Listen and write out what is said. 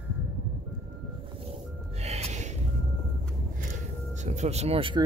So put some more screws.